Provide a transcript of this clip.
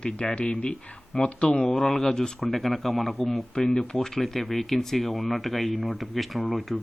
జారీ అయింది. మొత్తం ఓవరాల్గా చూసుకుంటే కనుక మనకు 38 పోస్టులు అయితే వేకెన్సీగా ఉన్నట్టుగా ఈ నోటిఫికేషన్లో.